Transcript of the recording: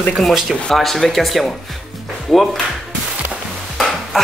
De când mă știu. A, și vechea schemă. Op.